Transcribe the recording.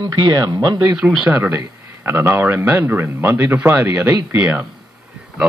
P.m. Monday through Saturday, and an hour in Mandarin Monday to Friday at 8 p.m. The